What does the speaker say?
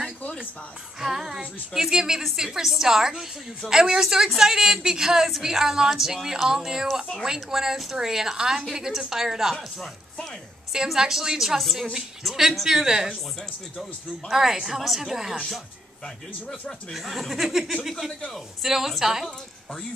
Quotas, boss. Hi. He's giving me the superstar. And we are so excited because we are launching the all-new Wink 103, and I'm going to get to fire it up. That's right, fire. Sam's actually trusting me to do this. All right, how much time do I have? Fact is, you're a threat to me, and I know that, so you gotta go. Is it almost time? Are you